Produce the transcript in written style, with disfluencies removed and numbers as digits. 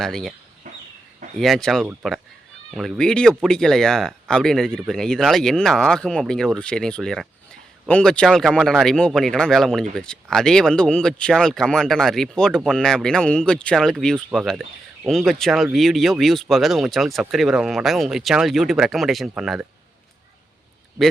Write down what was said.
பண்ணாதீங்க. என் சேனல் உட்பட. உங்களுக்கு வீடியோ பிடிக்கலையா அப்படின்னு நிறுத்திட்டு போயிருங்க. இதனால் என்ன ஆகும் அப்படிங்கிற ஒரு விஷயத்தையும் சொல்லிடுறேன். உங்கள் சேனல் கமெண்ட்டை நான் ரிமூவ் பண்ணிட்டேன்னா வேலை முடிஞ்சு போயிடுச்சு. அதே வந்து உங்கள் சேனல் கமெண்ட்டை நான் ரிப்போர்ட் பண்ணேன் அப்படின்னா உங்கள் சேனலுக்கு வியூஸ் போகாது, உங்கள் channel video views போகாது, உங்கள் சேனலுக்கு சப்ஸ்கிரைபர் வர மாட்டாங்க, உங்கள் channel YouTube recommendation பண்ணாது.